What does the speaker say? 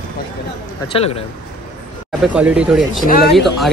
अच्छा लग रहा है। यहाँ पे क्वालिटी थोड़ी अच्छी नहीं लगी तो आगे।